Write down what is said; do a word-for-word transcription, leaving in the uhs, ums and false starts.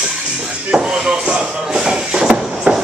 Keep going, don't stop no matter what happens.